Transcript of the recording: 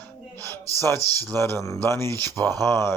Saçlarından ilkbahar.